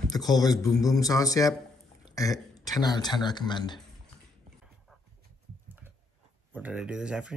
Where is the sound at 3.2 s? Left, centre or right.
Centre.